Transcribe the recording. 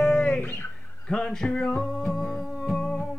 Country roads.